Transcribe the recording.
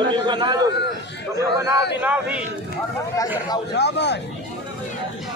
نال تھی، نال تھی۔ شاباش۔